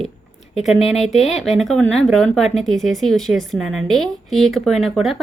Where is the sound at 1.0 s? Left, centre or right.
Centre.